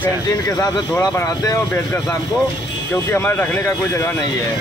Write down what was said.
Canteen के हिसाब से थोड़ा बनाते हैं और बेचकर शाम को, क्योंकि हमारे रखने का कोई जगह नहीं है।